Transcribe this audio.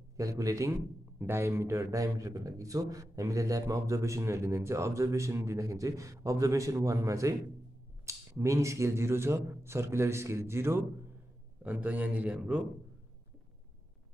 Calculating diameter, डायमिटरको लागि। सो हामीले ल्याबमा अब्जर्भेसनहरू लिँदाखेरि चाहिँ, अब्जर्भेसन दिँदाखेरि चाहिँ अब्जर्भेसन वानमा चाहिँ मेन स्केल 0 छ, सर्कुलर स्केल 0, अन्त यहाँनिर हाम्रो।